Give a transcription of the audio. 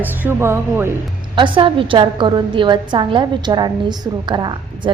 शुभ होईल असा विचार करून दिवस चांगल्या विचारांनी सुरू करा. जर